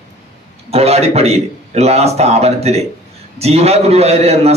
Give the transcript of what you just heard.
കൊളാടിപ്പടിയിൽ ഉള്ള ആ സ്ഥാപനത്തിലെ ജീവ ഗുരുവായൂർ എന്ന